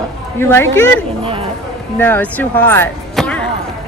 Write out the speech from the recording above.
You like it? No, it's too hot. Yeah.